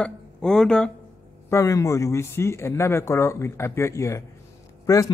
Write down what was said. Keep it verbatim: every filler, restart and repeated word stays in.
Hold primary mode, you will see another color will appear here. Press.